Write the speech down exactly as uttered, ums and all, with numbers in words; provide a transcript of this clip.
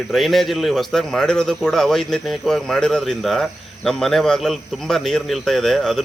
Drainage ಇಲ್ಲಿ ಹೊಸದಾಗಿ ಮಾಡಿರೋದು ಕೂಡ ಅವೈಜ್ಞಾನಿಕವಾಗಿ ಮಾಡಿರೋದ್ರಿಂದ ನಮ್ಮ ಮನೆ ಬಾಗಿಲಲ್ಲಿ ತುಂಬ ನೀರು ನಿಲ್ತಾ ಇದೆ. ಅದನ್ನು.